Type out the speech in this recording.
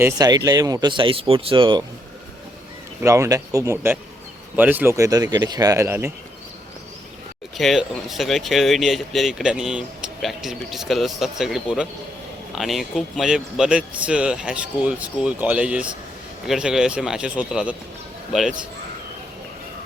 हे साईडला हे मोठं साई स्पोर्ट्सचं ग्राउंड आहे, खूप मोठं आहे. बरेच लोक येतात इकडे खेळायला. आणि खेळ सगळे खेळ इंडियाचे प्लेअर इकडे आणि प्रॅक्टिस बिक्टिस करत असतात सगळे पोरं. आणि खूप म्हणजे बरेच high school, school, colleges इकडे सगळे असे मॅचेस होत राहतात बरेच.